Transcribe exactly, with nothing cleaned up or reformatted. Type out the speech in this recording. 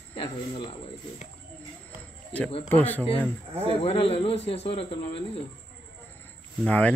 Ya se vino el agua, dije. Y Se fue para que puso bueno. se fuera la luz y es hora que no ha venido. No ha venido.